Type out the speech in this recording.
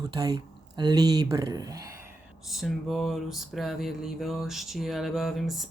Tutaj Libry. Symbolu sprawiedliwości, ale bowiem.